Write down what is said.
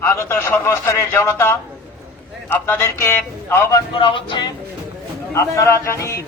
আগত সর্বস্তরের জনতা, আপনাদেরকে আহ্বান করা হচ্ছে, আপনারা যদি।